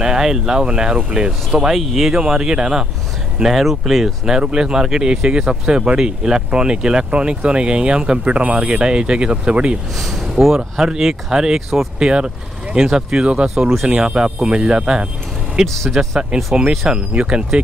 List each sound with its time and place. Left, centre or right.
0.0 s speech: centre
1.7 s speech: centre
2.1 s speech: centre
3.4 s speech: centre
4.3 s speech: right
8.8 s speech: right
9.9 s speech: centre
10.4 s speech: centre
15.6 s speech: centre
16.3 s speech: right